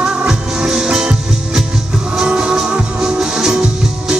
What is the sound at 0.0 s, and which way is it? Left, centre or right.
Music, centre.